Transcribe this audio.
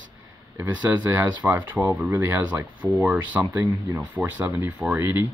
If it says it has 512, it really has like 4 something, you know, 470, 480.